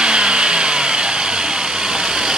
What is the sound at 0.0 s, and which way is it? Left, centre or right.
Vehicle, right.